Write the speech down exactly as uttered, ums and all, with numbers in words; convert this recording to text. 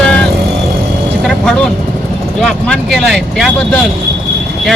चित्र फाडून जो अपमान केला आहे, त्याबद्दल. त्या